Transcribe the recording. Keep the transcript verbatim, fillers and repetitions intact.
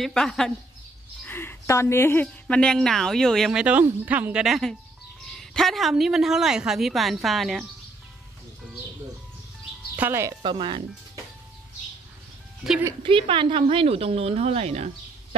พี่ปาน ตอนนี้มันยังหนาวอยู่ยังไม่ต้องทำก็ได้ ถ้าทำนี่มันเท่าไหร่คะพี่ปานฟ้าเนี่ย เท่าไหร่ประมาณ ที่พี่พี่ปานทำให้หนูตรงนู้นเท่าไหร่นะ